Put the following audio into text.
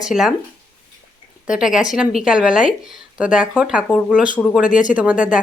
গেছিলাম। তো এটা গেছিলাম বিকালবেলায়। তো দেখো ঠাকুরগুলো শুরু করে দিয়েছি তোমাদের।